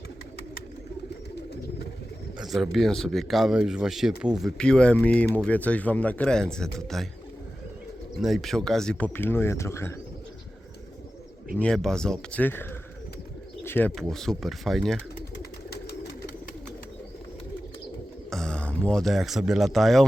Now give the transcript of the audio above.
Zrobiłem sobie kawę, już właściwie pół wypiłem i mówię, coś wam nakręcę tutaj. No i przy okazji popilnuję trochę nieba z obcych. Ciepło, super, fajnie. A młode jak sobie latają.